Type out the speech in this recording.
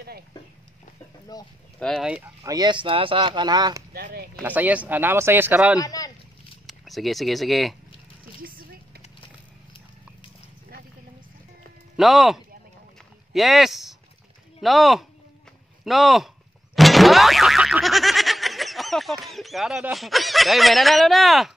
No. Ay, yes, nasa kan ha. Nasa yes, nama sa yes karon. Sige, sige, sige. No. Yes. No. No. Kara na. Kay may nanalo na.